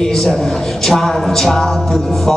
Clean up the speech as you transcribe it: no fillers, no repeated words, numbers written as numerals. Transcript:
And trying to try through the